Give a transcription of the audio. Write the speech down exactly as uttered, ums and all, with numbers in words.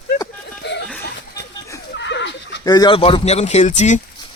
এই যে আমরা বরফ নিয়ে এখন খেলছি।